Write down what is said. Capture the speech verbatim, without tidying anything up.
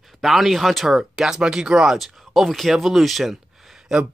Bounty Hunter, Gas Monkey Garage, Overkill Evolution.